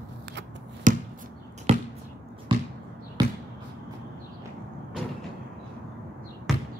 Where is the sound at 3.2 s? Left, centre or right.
Centre.